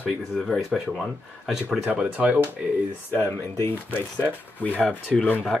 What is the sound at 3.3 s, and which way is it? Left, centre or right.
Speech, left.